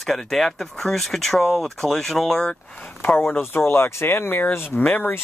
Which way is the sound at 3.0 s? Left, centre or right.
Left.